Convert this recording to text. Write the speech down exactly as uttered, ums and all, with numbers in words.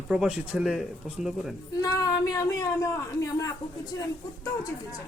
প্রবাসী ছেলে পছন্দ করেন? না, আমি আমি আমি আমি আমার আপুকে ছেড়ে আমি কোথাও যেতে চাই।